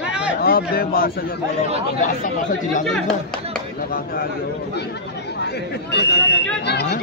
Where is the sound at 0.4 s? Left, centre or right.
Left.